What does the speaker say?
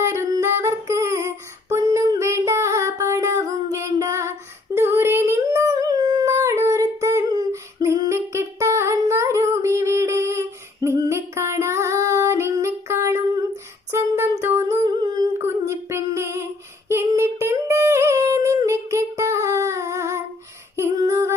വരുന്നവർക്ക് പൊന്നും വേണ്ട പണവും വേണ്ട, ദൂരെ നിന്നും ആണൊരുത്തൻ നിന്നെ കെട്ടാൻ വരുമിവിടെ. നിന്നെ കാണാൻ എന്നെക്കാളും ചന്തം തോന്നും കുഞ്ഞിപ്പെണ്ണെ, എന്നിട്ടെന്തേ നിന്നെ കെട്ടാൻ ഇന്നു.